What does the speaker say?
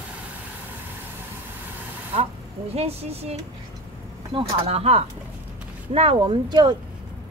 好，5000 cc 弄好了哈，那我们就。